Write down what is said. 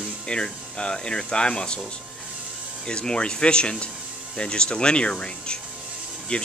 inner thigh muscles is more efficient than just a linear range. It gives